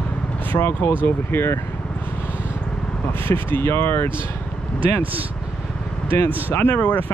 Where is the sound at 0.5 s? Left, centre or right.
Left.